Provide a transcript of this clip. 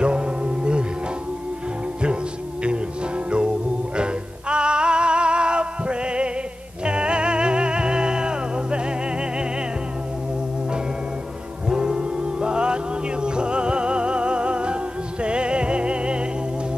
Darling, this is no act. I'll pray Calvin, but you could stay.